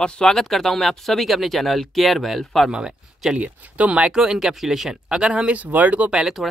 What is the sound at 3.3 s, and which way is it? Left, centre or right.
Speech, right.